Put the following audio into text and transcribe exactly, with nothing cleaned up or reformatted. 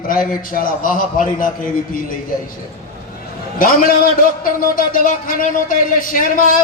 Private શાળા વાહ ફાડી નાખે એવી ફી લઈ જાય છે. ગામડામાં ડોક્ટર નહોતા, દવાખાના નહોતા, એટલે શહેરમાં.